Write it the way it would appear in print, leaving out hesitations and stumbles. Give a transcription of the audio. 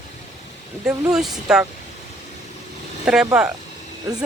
Дивлюсь так, треба.